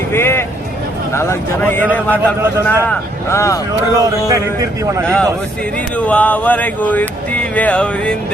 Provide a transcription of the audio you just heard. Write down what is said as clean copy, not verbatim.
ನಾಲ್ಕು ಜನ ಏನೇ ಮಾತಾಡ್ಬೋದಣ್ಣ. ನಿಂತಿರ್ತೀವಣ್ಣ. ಉಸಿರಿರುವವರೆಗೂ ಇರ್ತೀವಿ ಅವರಿಂದ.